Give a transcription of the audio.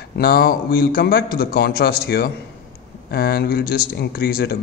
Now we'll come back to the contrast here and we'll just increase it a